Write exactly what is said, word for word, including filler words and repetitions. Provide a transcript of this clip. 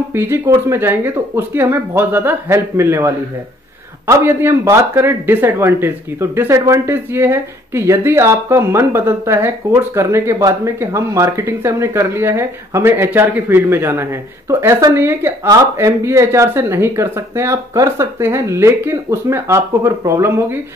PG course में जाएंगे तो उसकी हमें बहुत ज्यादा हेल्प मिलने वाली है। अब यदि हम बात करें डिसएडवांटेज की, तो डिसएडवांटेज ये है कि यदि आपका मन बदलता है कोर्स करने के बाद में कि हम मार्केटिंग से हमने कर लिया है, हमें एचआर की फील्ड में जाना है, तो ऐसा नहीं है कि आप एमबीए एचआर से नहीं कर सकते हैं, आप कर सकते हैं, लेकिन उसमें आपको फिर प्रॉब्लम होगी।